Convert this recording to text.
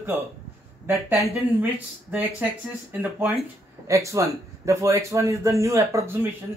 Curve. That tangent meets the x-axis in the point x1. Therefore, x1 is the new approximation.